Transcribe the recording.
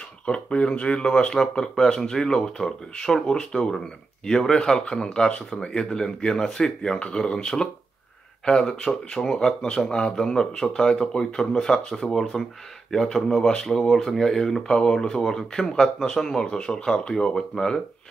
41-nji ýylda başlap 45-nji ýylda gutardy. Şol uruş döwründe ýewreý halkynyň garşysyna edilen genosid, ýaňky gyrgynçylyk, häzir şo şoňa gatnaşan adamlar, şo taýda goý türme sakçysy bolsun, ýa türme başlygy bolsun, ýa egni pagonlysy bolsun, kim gatnaşan bolsa şol halky ýok etmäge.